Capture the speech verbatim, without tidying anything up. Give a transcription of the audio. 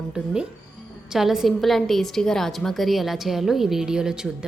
ఉంటుంది. చాలా simple and టేస్టీగా రాజ్మా కర్రీ ఎలా చేయాలో ఈ వీడియోలో చూద్దాం.